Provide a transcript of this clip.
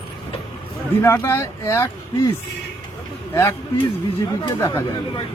দিনহাটায় এক পিস বিজেপিকে দেখা যায়।